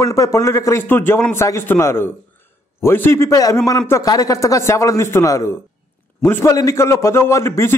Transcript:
బండిపై పళ్లు విక్రయిస్తూ జీవనం సాగిస్తున్నారు. వైసీపీపై అభిమానంతో కార్యకర్తగా సేవలందిస్తున్నారు. మున్సిపల్ ఎన్నికల్లో 10వ వార్డు బీసీ